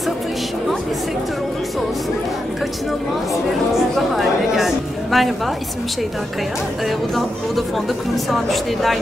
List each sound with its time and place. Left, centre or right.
3.9 s a woman's voice: centre
8.3 s a woman's voice: centre